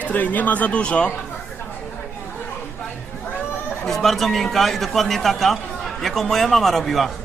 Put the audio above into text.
Której nie ma za dużo. Jest bardzo miękka i dokładnie taka, jaką moja mama robiła.